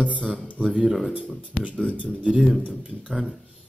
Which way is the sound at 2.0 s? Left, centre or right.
Right.